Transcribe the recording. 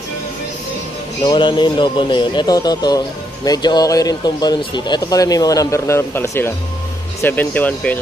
Nawala na yung lobo na yun. Ito. Medyo okay rin tong balloons dito. Ito pala may mga number na rin pala sila. 71 pesos.